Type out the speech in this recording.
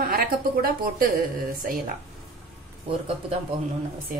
அரை கப்பு கூட போட்டு செய்யலாம், ஒரு கப்பு தான் போடணும்னு அவசியம்.